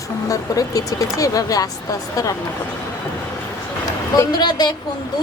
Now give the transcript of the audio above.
সুন্দর করে কেচে কেচে এভাবে আস্তে আস্তে রান্না করব। বন্ধুরা দেখুন,